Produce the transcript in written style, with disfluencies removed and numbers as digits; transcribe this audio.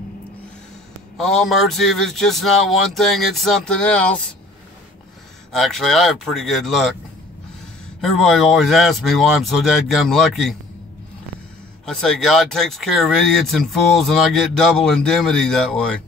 Oh, mercy, if it's just not one thing, it's something else. Actually, I have pretty good luck. Everybody always asks me why I'm so dadgum lucky. I say God takes care of idiots and fools, and I get double indemnity that way.